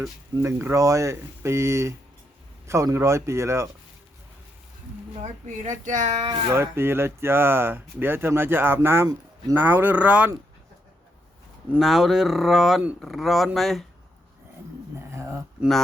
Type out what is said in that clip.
100 ปี เข้า 100 ปีแล้ว 100 ปีแล้วจ้า 100 ปีแล้วจ้า เดี๋ยวทำไมจะอาบน้ำหนาวหรือร้อน หนาวหรือร้อน ร้อนไหม หนาว หนาว